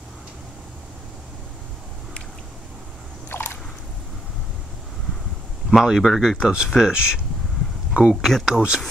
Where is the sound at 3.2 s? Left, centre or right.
Left.